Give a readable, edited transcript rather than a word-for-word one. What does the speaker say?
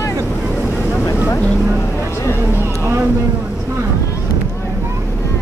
And unfortunately, we are low on time.